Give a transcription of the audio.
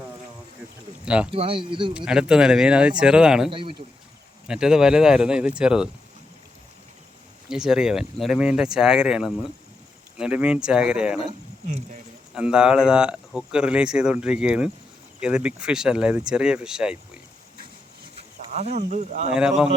ആ, അടുത്ത നെടുമീൻ. അത് ചെറുതാണ്, മറ്റേത് വലുതായിരുന്നു, ഇത് ചെറുത്. ഈ ചെറിയവൻ നെടുമീന്റെ ചാകരയാണെന്ന്, നെടുമീൻ ചാകരയാണ്. എന്താളിതാ ഹുക്ക് റിലീസ് ചെയ്തുകൊണ്ടിരിക്കുകയാണ്. ഇത് ബിഗ് ഫിഷ് അല്ല, ഇത് ചെറിയ ഫിഷായിപ്പോയി. സാധനമുണ്ട്. നേരെ അപ്പം.